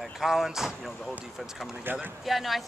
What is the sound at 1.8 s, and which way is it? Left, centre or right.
Speech, right.